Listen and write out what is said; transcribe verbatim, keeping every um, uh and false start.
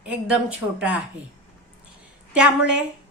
एकदम छोटा आहे, त्यामुळे.